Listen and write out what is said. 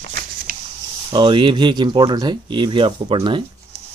और ये भी एक इम्पोर्टेंट है, ये भी आपको पढ़ना है।